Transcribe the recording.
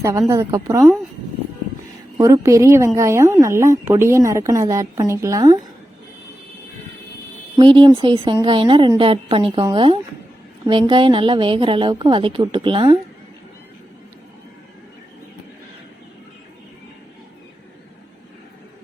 செவந்ததுக்கப்புறம் ஒரு பெரிய வெங்காயம் நல்லா பொடியை நறுக்குன்னு அதை ஆட் பண்ணிக்கலாம். மீடியம் சைஸ் வெங்காயம்னா 2 ஆட் பண்ணிக்கோங்க. வெங்காயம் நல்லா வேகிற அளவுக்கு வதக்கி விட்டுக்கலாம்.